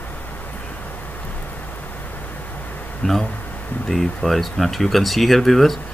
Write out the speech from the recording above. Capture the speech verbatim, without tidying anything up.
Now the fire is connected. You can see here, viewers.